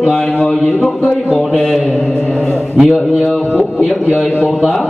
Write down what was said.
Ngài ngồi dưới gốc cây Bồ Đề, dựa nhờ phúc nghiệp giới Bồ Tát.